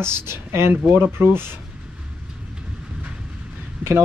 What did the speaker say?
And waterproof. You can